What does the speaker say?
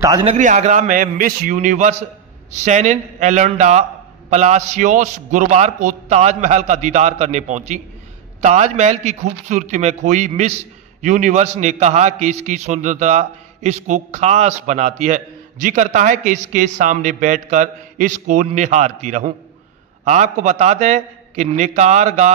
ताजनगरी आगरा में miss universe सेनिन एलोंडा Palacios गुरुवार को ताजमहल का दीदार करने पहुंची। ताजमहल की खूबसूरती में खोई मिस यूनिवर्स ने कहा कि इसकी सुंदरता इसको खास बनाती है। जी करता है कि इसके सामने बैठकर इसको निहारती रहूं। आपको बता दें कि निकारगा।